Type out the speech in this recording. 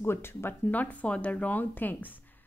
Good, but not for the wrong things.